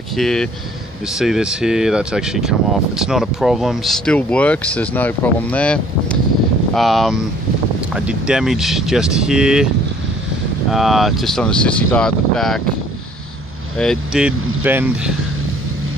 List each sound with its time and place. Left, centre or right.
0.1 s speech: centre
10.7 s speech: centre
13.7 s speech: centre